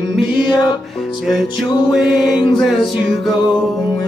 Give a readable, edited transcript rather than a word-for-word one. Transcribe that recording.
Me up, spread your wings as you go.